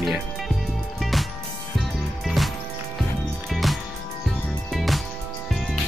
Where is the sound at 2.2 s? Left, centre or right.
Centre.